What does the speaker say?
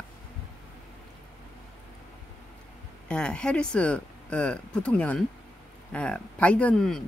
해리스 부통령은 바이든.